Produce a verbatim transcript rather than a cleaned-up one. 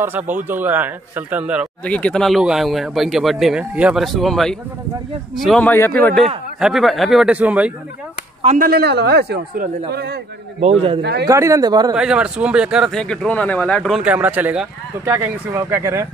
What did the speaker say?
और सब बहुत लोग आए हैं, चलते हैं अंदर। देखिए कितना लोग आए हुए हैं इनके बर्थडे में। यहाँ पर शुभम भाई, शुभम भाई happy birthday, happy happy birthday Shubham भाई। अंदर ले ले लो है शिवम, सूरज ले ले। बहुत ज्यादा गाड़ी रहने बाहर। भाई हमारे शुभम भैया कह रहे थे कि ड्रोन आने वाला है, ड्रोन कैमरा चलेगा, तो क्या कहेंगे शुभम, आप क्या कह रहे हैं?